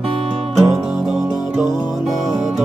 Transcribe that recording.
Dona, dona, dona.